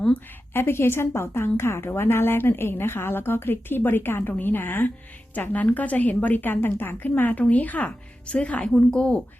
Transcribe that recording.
แอปพลิเคชันเป๋าตังค่ะ หรือว่าหน้าแรกนั่นเองนะคะ แล้วก็คลิกที่บริการตรงนี้นะ จากนั้นก็จะเห็นบริการต่างๆขึ้นมาตรงนี้ค่ะ ซื้อขายหุ้นกู้